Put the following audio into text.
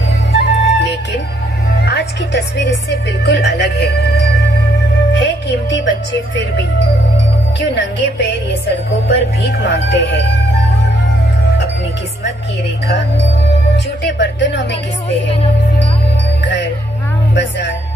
लेकिन आज की तस्वीर इससे बिल्कुल अलग है। है कीमती बच्चे फिर भी क्यों नंगे पैर ये सड़कों पर भीख मांगते हैं? अपनी किस्मत की रेखा झूठे बर्तनों में घिसते हैं। घर, बाजार।